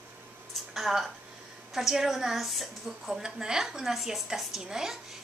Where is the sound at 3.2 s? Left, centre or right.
Centre.